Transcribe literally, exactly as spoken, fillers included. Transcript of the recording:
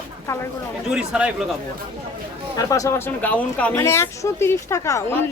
কালারগুলো জরি ছাড়া এগুলো কাপড়। তার পাশাপাশি গাউন, কামিজ। মানে একশো তিরিশ টাকা।